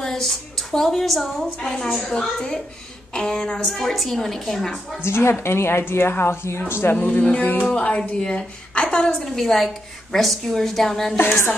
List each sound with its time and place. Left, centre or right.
0.0 s a woman's voice: centre
3.6 s a woman's voice: centre
5.0 s a woman's voice: left
6.7 s speech: left
7.6 s a woman's voice: left
9.2 s a woman's voice: centre
11.1 s a woman's voice: left